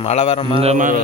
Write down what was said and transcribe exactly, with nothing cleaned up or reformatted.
மழை வர மாதிரி.